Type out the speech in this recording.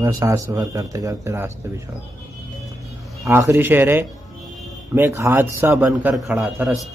मगर साथ सफ़र करते करते रास्ते भी छोड़। आखिरी शेर है, मैं एक हादसा बनकर खड़ा था।